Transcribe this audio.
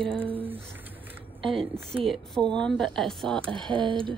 I didn't see it full on, but I saw a head.